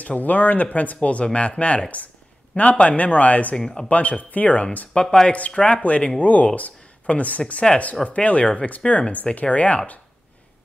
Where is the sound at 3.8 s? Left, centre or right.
Left.